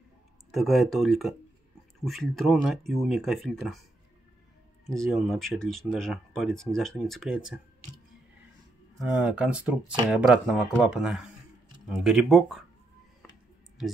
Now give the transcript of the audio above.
Такая толика у фильтрона и у микрофильтра. Сделано вообще отлично, даже палец ни за что не цепляется. Конструкция обратного клапана грибок.